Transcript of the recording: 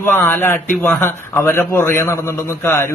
വാലാട്ടി അവരുടെ പുറകെ നടന്നിട്ടൊന്നും കാര്യം.